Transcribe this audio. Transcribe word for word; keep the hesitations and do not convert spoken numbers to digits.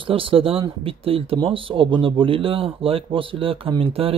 Do'stlar, sizlardan bitta iltimos, obuna bo'linglar, layk bosinglar, kommentariy.